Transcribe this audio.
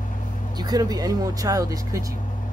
You couldn't be any more childish, could you?